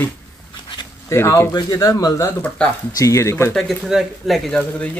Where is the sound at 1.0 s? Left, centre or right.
Left.